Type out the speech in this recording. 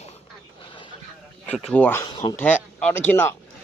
ชัวร์ๆของแท้ original.